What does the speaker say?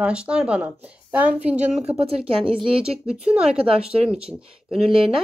Arkadaşlar bana. Ben fincanımı kapatırken izleyecek bütün arkadaşlarım için gönüllerinden